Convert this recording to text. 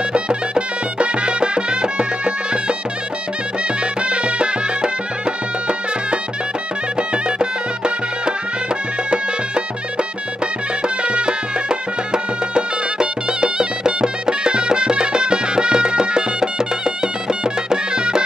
(no speech)